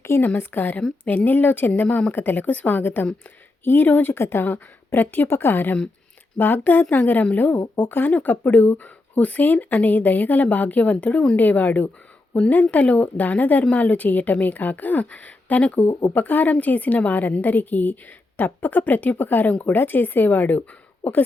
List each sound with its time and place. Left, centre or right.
0.3 s speech: left